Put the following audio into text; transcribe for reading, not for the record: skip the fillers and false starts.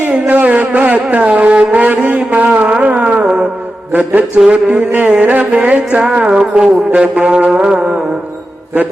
લો બતાવો મોરી માં, ગઢ ચોટીલે રમે ચામુંડમાં.